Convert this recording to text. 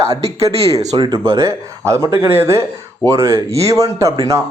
அடிக்கடி சொல்லிட்டு இருப்பாரு. அது மட்டும் கிடையாது, ஒரு ஈவெண்ட் அப்படின்னா